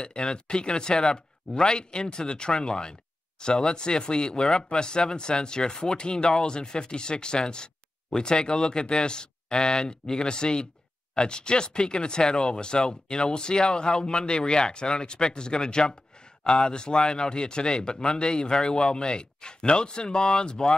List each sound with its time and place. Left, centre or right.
0.0 s speech: left